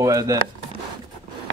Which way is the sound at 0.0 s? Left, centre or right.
Right.